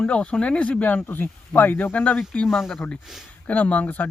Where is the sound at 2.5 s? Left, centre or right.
Centre.